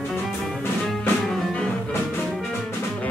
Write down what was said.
(no speech)